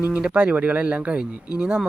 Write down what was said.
പരിപാടികളെല്ലാം കഴിഞ്ഞ് ഇനി.